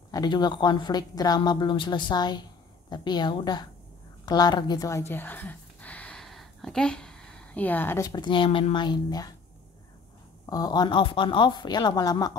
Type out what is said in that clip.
Ada juga konflik drama belum selesai, tapi ya udah kelar gitu aja. Oke, ya ada sepertinya yang main-main ya. On off on off ya, lama-lama.